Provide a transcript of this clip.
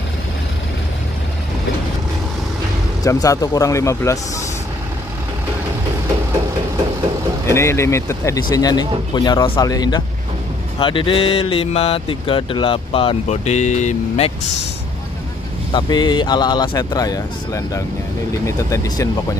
Jam 1 kurang 15. Ini limited editionnya nih, punya Rosalia Indah. HDD 538 body max. Tapi ala-ala Setra ya selendangnya. Ini limited edition pokoknya.